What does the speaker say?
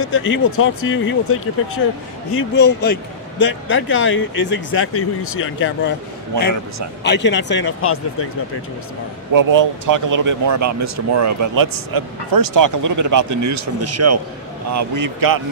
He will talk to you. He will take your picture. He will, like, that guy is exactly who you see on camera. 100%. I cannot say enough positive things about paging Mr. Morrow. Well, we'll talk a little bit more about Mr. Morrow, but let's first talk a little bit about the news from the show. We've gotten